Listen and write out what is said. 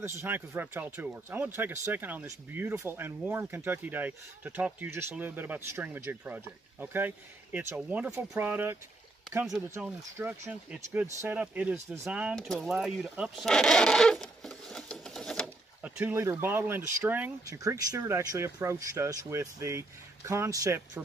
This is Hank with Reptile Toolworks. I want to take a second on this beautiful and warm Kentucky day to talk to you just a little bit about the Stringamajig project, okay? It's a wonderful product. It comes with its own instructions. It's good setup. It is designed to allow you to upcycle a 2-liter bottle into string. And Creek Stewart actually approached us with the concept for